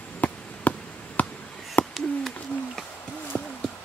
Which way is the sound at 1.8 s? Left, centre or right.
Left.